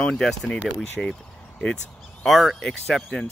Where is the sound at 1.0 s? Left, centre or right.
Centre.